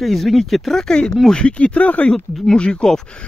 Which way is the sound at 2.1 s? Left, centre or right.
Left.